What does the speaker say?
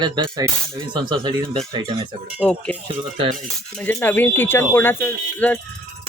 सगळ्यात best item आहे, नवीन संसारासाठी best item आहे सगळं. सुरुवात करायला. म्हणजे नवीन किचन कोणाचं जर.